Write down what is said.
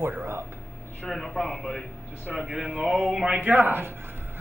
Order up. Sure, no problem, buddy. Just get in. Oh my God!